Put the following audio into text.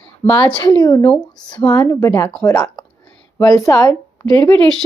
માછલીઓનો શ્વાન બન્યા ખોરાક. Valsad railway station.